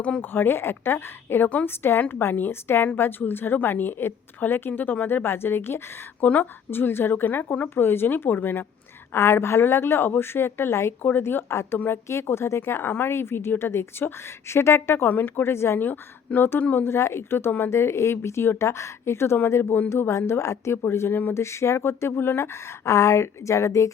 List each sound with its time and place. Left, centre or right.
0.2 s a woman's voice: left
1.5 s speech: left
1.7 s a woman's voice: left
15.9 s a woman's voice: left